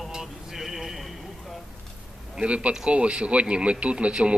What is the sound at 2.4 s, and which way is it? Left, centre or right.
A man's voice, right.